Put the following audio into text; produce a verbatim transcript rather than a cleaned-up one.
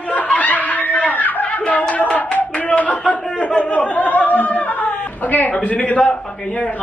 Ya Allah, terima kasih ya Allah. Oke. Habis ini kita pakainya yang